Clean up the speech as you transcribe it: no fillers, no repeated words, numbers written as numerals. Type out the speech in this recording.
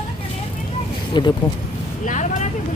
ये देखो।